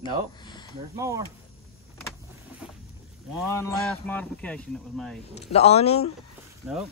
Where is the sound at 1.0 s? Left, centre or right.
Centre.